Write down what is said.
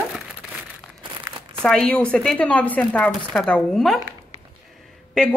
Saiu 79 centavos cada uma. Pegou.